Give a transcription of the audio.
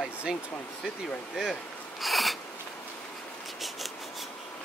Like Zinc 2050 right there.